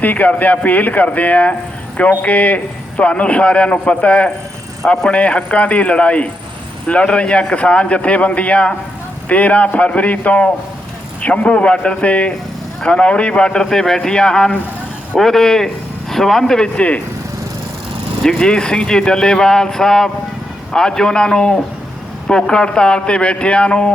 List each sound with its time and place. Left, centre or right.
0.0 s a man's voice: left
11.5 s a man's voice: left
16.7 s a man's voice: left
18.2 s a man's voice: centre